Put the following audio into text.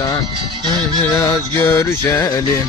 Görüşelim.